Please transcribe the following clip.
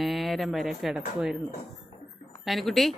നേരം വരെ കിടക്കുമായിരുന്നു. നാനിക്കുട്ടി.